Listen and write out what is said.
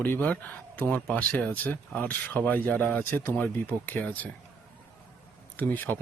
পরিবার তোমার পাশে আছে, আর সবাই যারা আছে তোমার বিপক্ষে আছে। তুমি সফল।